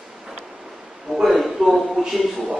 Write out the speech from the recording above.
不会说不清楚啊。